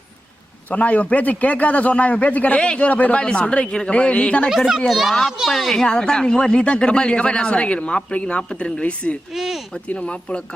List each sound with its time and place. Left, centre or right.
0.7 s speech: left
4.4 s a woman's voice: centre
5.8 s speech: centre
9.3 s speech: centre
9.7 s speech: left